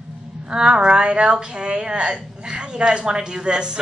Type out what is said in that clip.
All right, okay. How do you guys want to do this?